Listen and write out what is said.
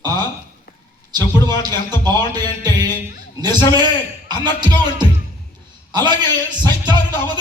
చెప్పుడు మాటలు ఎంత బాగుంటాయి అంటే నిజమే అన్నట్టుగా ఉంటాయి. అలాగే సైతానుడు.